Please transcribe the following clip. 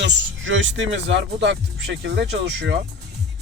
Joystick'imiz var. Bu da aktif bir şekilde çalışıyor.